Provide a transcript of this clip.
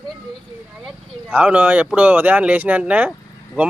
అవును, ఎప్పుడు ఉదయాన్నే లేచిన వెంటనే.